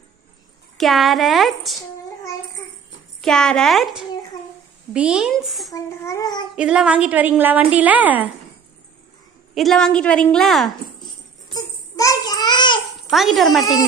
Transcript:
Carrot, carrot, beans இதெல்லாம் வாங்கிட்டு வரீங்களா? வண்டியில இதெல்லாம் வாங்கிட்டு வரீங்களா? வாங்கிட்டு வர மாட்டீங்களா?